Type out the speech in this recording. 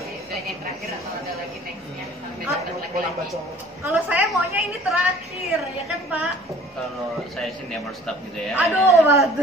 Udah ini yang terakhir atau ada lagi nextnya sampai dapat laki-laki? Kalau saya maunya ini terakhir, ya kan, Pak? Kalau saya sih never stop gitu ya. Aduh,